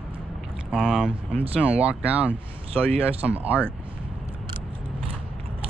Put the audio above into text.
I'm just gonna walk down, show you guys some art.